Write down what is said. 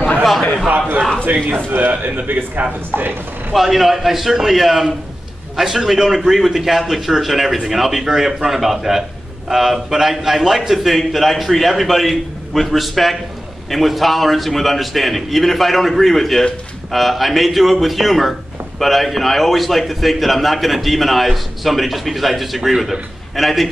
Well, popular considering he's in the biggest Catholic state. Well, you know, I certainly don't agree with the Catholic Church on everything, and I'll be very upfront about that. But I like to think that I treat everybody with respect and with tolerance and with understanding. Even if I don't agree with you, I may do it with humor, but I always like to think that I'm not going to demonize somebody just because I disagree with them. And I think